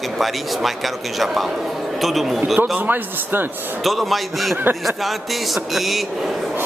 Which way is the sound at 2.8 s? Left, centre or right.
Right.